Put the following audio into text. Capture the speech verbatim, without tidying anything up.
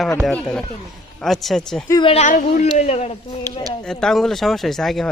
দেওয়ার না। আচ্ছা আচ্ছা। তুই বেটা আরো ভুল লইলে বেটা, তুমি বেটা। তাঙ্গুলো সমস্যা হয়েছে আগে।